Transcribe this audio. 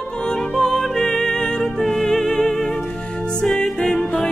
Componerte.